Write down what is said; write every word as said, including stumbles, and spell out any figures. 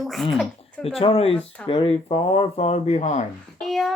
음. The Channel is very far, far behind.